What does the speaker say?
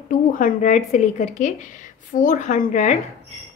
200 से लेकर के 400।